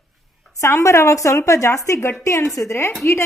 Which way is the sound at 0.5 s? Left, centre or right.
Left.